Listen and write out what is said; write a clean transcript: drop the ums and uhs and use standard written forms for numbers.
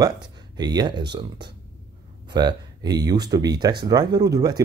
هي isn't. ف he used to be taxi driver ودلوقتي.